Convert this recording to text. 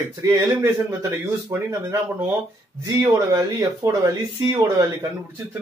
சரியா? எலிமினேஷன் மெத்தடை யூஸ் பண்ணி நம்ம என்ன பண்ணுவோம்? ஜியோட வேல்யூ, எஃப் ஓட வேல்யூ, சி ஓட வேல்யூ கண்டுபிடிச்சு.